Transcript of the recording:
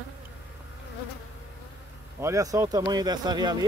Olha só o tamanho dessa realeza.